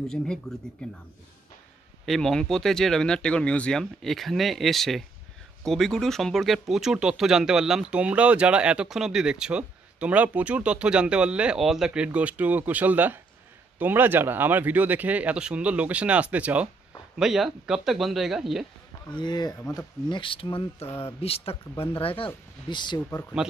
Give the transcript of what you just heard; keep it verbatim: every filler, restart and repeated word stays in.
Museum है गुरुदेव के नाम पे। এই মংপোতে যে রবীন্দ্রনাথ টেগোর মিউজিয়াম, এখানে এসে কবিগুরু সম্পর্কে প্রচুর তথ্য জানতে পারলাম। তোমরাও যারা এতক্ষণ অবধি দেখছো, তোমরাও প্রচুর তথ্য জানতে পারলে। All the credit goes to কুশলদা। তোমরা যারা আমার ভিডিও দেখে এত সুন্দর লোকেশনে আসতে চাও, ভাইয়া कब तक बंद रहेगा ये? ये मतलब नेक्स्ट मंथ बीस तक बंद रहेगा, बीस से ऊपर खुलेगा।